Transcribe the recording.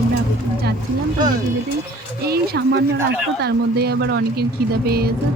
আমরা যাচ্ছিলাম, তো যেতে যেতেই এই সামান্য রাস্তা, তার মধ্যেই আবার অনেকের খিদা পেয়ে গেছে।